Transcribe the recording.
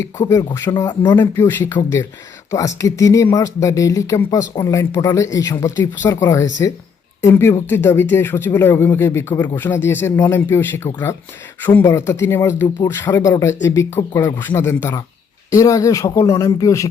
বিক্ষোভের ঘোষণা non MPO শিক্ষকদের। তো আজকে 3 March the daily campus online পোর্টালে এই সংবাদটি প্রচার করা হয়েছে। এমপিও ভুক্তির দাবিতে সচিবালয় অভিমুখে বিক্ষোভের ঘোষণা দিয়েছে নন এমপিও শিক্ষকরা। সোমবার অর্থাৎ 3 মার্চ দুপুর 12:30টায় এই বিক্ষোভ করার ঘোষণা দেন তারা। এর আগে সকল নন এমপিও।